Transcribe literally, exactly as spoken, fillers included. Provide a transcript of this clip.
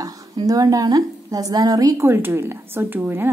എന്തുകൊണ്ടാണ്? Less than or equal to ഇല്ല. So ടുവിനെ.